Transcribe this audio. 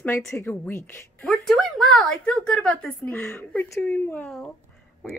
Might take a week. We're doing well. I feel good about this, Neve. We're doing well. We